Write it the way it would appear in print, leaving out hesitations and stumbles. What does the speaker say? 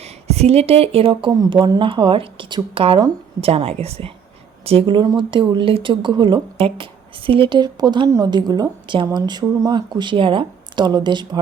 সিলেটের এরকম বন্যা হওয়ার কিছু কারণ জানা গেছে, যেগুলোর মধ্যে উল্লেখযোগ্য হলো: ১. সিলেটের প্রধান নদীগুলো যেমন সুরমা, কুশিয়ারা তলদেশ।